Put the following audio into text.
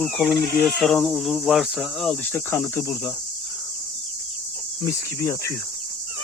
Kolumu diye soran olur varsa al işte kanıtı burada. Mis gibi yatıyor.